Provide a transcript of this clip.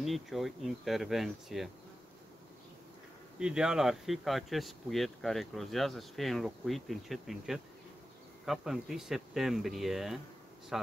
Nicio intervenție. Ideal ar fi ca acest puiet care eclozează să fie înlocuit încet, încet, ca pe 1 septembrie să